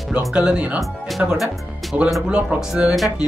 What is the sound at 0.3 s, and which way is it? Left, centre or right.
Music, centre.